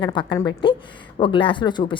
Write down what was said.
ఇక్కడ పక్కన పెట్టి ఒక గ్లాసులో చూపిస్తాను.